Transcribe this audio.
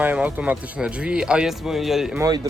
Mają automatyczne drzwi, a jest moi